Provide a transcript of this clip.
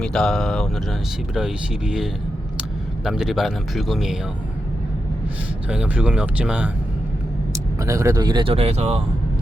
입니다. 오늘은 11월 22일 남들이 말하는 불금이에요. 저에겐 불금이 없지만 오늘 그래도 이래저래 해서.